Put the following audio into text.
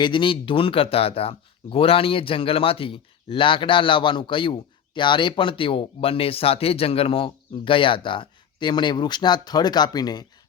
વેદની ધૂન કરતા હતા. ગોરાણીએ જંગલમાંથી લાકડા લાવવાનું કહ્યું ત્યારે પણ તેઓ બંને સાથે જંગલમાં ગયા હતા. તેમણે વૃક્ષના થડ કાપીને.